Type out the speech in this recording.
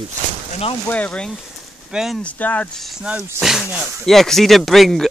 And I'm wearing Ben's dad's snow skiing outfit. Yeah, because he didn't bring